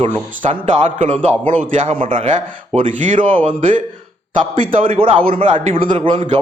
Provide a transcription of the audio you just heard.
சொல்லணும். ஸ்டண்ட் ஆட்கள் வந்து அவ்வளவு தியாகம் பண்ணுறாங்க. ஒரு ஹீரோ வந்து தப்பி தவறி கூட அவர் மேலே அடி விழுந்துடக்கூடாதுன்னு.